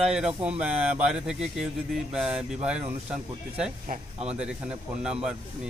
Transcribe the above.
এরকম বাইরে থেকে কেউ যদি বিবাহের অনুষ্ঠান করতে চায়, আমাদের এখানে ফোন নাম্বার নিয়ে।